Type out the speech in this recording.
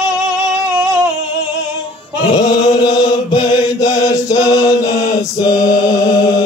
Para bem desta nação.